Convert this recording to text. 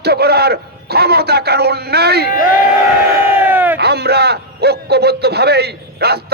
করার ক্ষমতা কারণ নেই। আমরা ঐক্যবদ্ধভাবেই রাস্তা।